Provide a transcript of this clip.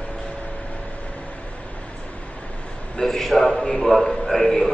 Medzištátny vlak regionálny.